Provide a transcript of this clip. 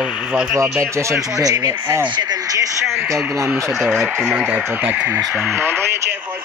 Volvo B10 BLE. 970. To dla mnie się do Right Commander, bo tak myślałem. No dojedzie Volvo.